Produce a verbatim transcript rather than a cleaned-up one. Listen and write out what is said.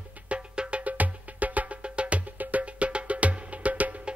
(no speech)